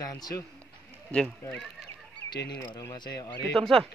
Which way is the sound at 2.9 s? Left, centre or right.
Left.